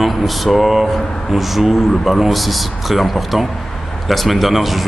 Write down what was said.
On sort, on joue, le ballon aussi c'est très important. La semaine dernière, j'ai joué.